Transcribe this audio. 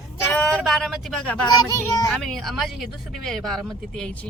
तर बारामती बघा, बारामती आम्ही, माझी ही दुसरी वेळ आहे बारामतीत यायची.